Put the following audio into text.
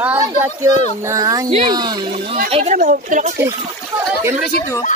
Ada kenangan. Eh, kenapa kau tolak aku? Kamera situ.